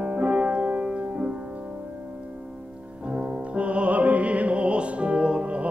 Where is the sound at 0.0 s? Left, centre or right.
Right.